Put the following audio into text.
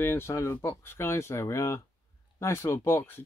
The inside of the box, guys, there we are. Nice little box. It